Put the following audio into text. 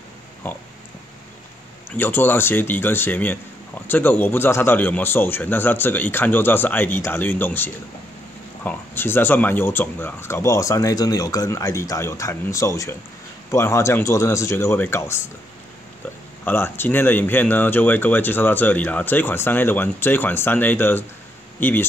好，有做到鞋底跟鞋面，好，这个我不知道它到底有没有授权，但是它这个一看就知道是爱迪达的运动鞋的。好，其实还算蛮有种的啦，搞不好3A 真的有跟爱迪达有谈授权，不然的话这样做真的是绝对会被告死的。对，好了，今天的影片呢就为各位介绍到这里啦。这一款3A 的1比。